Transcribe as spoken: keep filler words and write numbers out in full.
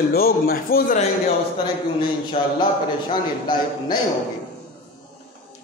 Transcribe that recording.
लोग महफूज रहेंगे और उस तरह की उन्हें इंशाअल्लाह परेशानी लायक नहीं होगी।